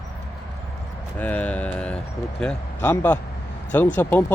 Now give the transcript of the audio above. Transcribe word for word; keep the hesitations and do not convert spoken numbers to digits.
에, 그렇게 반바 자동차 범퍼.